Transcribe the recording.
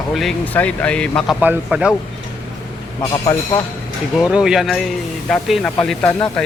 Huling side ay makapal pa daw. Makapal pa. Siguro yan ay dati napalitan na.